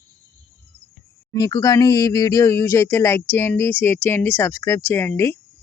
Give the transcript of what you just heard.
మీకు కానీ ఈ వీడియో యూజ్ అయితే లైక్ చేయండి, షేర్ చేయండి, సబ్స్క్రైబ్ చేయండి.